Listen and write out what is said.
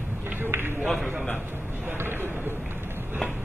5号球送达。